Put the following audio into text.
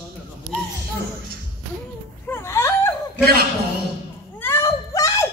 Son, and the Holy Spirit. Get up, ball! No way!